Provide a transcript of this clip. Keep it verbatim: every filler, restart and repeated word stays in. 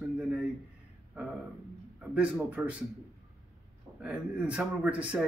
Than a uh, abysmal person. And, and someone were to say,